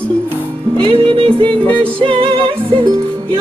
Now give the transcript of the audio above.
Evimizin neşesi.